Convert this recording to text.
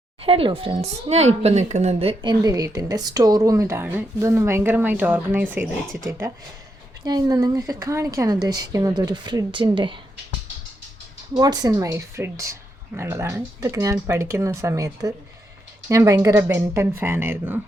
Hello friends, ഞാൻ ഇപ്പം നിൽക്കുന്നത് എന്റെ വീട്ടിന്റെ സ്റ്റോർ റൂമിലാണ്. ഇതൊന്നും ഭയങ്കരമായിട്ട് ഓർഗനൈസ് ചെയ്ത് വെച്ചിട്ടില്ല. ഞാൻ ഇന്ന് നിങ്ങൾക്ക് കാണിക്കാൻ ഉദ്ദേശിക്കുന്നത് ഒരു ഫ്രിഡ്ജിന്റെ what's in my fridge എന്നുള്ളതാണ്. ഇതൊക്കെ ഞാൻ പഠിക്കുന്ന സമയത്ത് ഞാൻ ഭയങ്കര ബെൻടൻ ഫാനായിരുന്നു.